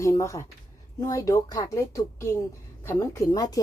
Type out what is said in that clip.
เห็นบ่ค่ะ หน่วยดกคักเลยทุกกิ่ง คันมันขึ้นมาเทื่อ